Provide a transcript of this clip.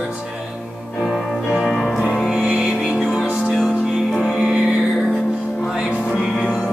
Maybe you're still here. I feel.